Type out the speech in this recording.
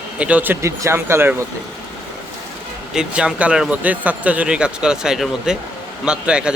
এটা হচ্ছে ডিপ জাম কালারের মধ্যে, ডিপ জাম কালারের মধ্যে সাচ্চা জরির কাজ করা সাইডের মধ্যে, মাত্র 1000।